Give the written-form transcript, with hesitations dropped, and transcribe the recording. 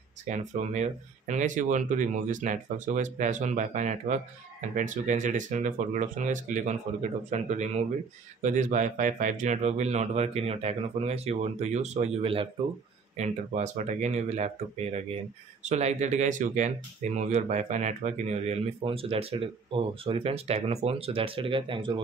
Scan from here. And guys, you want to remove this network, so guys, press on Wi-Fi network, and friends, you can see disconnect the forget option. Guys, click on forget option to remove it. So this Wi-Fi 5G network will not work in your Tecno phone guys. You want to use, so you will have to enter password again, you will have to pair again. So like that guys, you can remove your Wi-Fi network in your Realme phone. So that's it. Oh sorry friends, Tecno phone. So that's it guys. Thanks for watching.